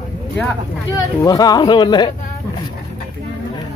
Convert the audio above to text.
Wah, luôn đấy.